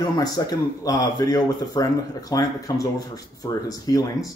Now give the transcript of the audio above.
Doing my second video with a friend, a client that comes over for his healings.